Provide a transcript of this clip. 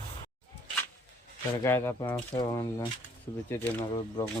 तर काय, आपण सर्वांना शुभेच्छा देणार आहोत ब्लॉग.